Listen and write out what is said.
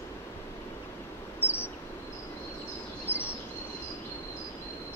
(no speech)